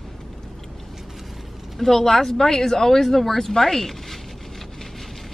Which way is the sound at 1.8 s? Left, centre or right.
Centre.